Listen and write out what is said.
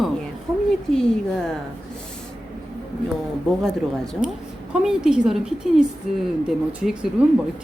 예, 커뮤니티가 뭐가 들어가죠? 커뮤니티 시설은 피트니스, 근데 뭐 GX룸, 멀티.